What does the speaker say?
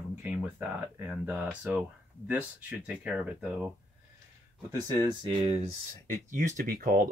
Came with that, and so this should take care of it though. What this is, is it used to be called